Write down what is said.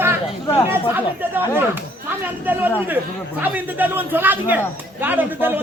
சாமி இந்த தெருவுல வந்து, சாமி அந்த தெருவுல வந்துக்குது. சாமி இந்த தெருவுன்னு சொல்லாதீங்க. காடு அந்த தெருவுல.